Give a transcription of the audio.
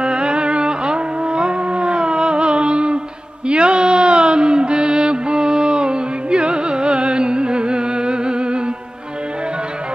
Her an yandı bu gönlüm.